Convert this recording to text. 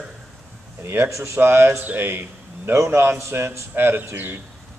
And he exercised a no-nonsense attitude.